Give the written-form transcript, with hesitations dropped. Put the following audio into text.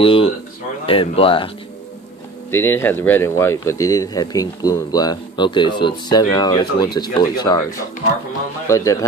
Blue, and black. They didn't have the red and white, but they didn't have pink, blue, and black. Okay, so it's 7 hours once it's fully charged. But the